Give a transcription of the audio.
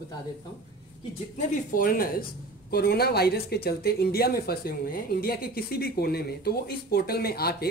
बता देता हूँ कि जितने भी foreigners corona virus के चलते इंडिया में फंसे हुए हैं, इंडिया के किसी भी कोने में, तो वो इस पोर्टल में आके।